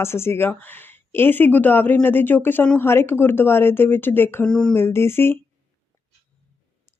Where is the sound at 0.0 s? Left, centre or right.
Left.